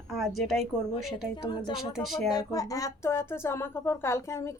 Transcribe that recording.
আর যেটাই করব সেটাই তোমাদের সাথে শেয়ার করব। এত এত জামা কাপড় কালকে আমি।